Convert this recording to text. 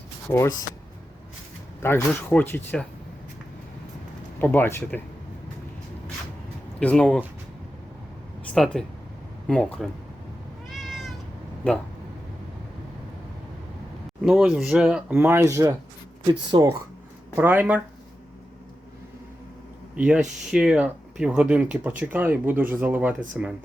Ось. Так же ж хочеться побачити. І знову стати мокрим. Да. Ну, ось вже майже підсох праймер. Я ще півгодинки почекаю і буду вже заливати цемент.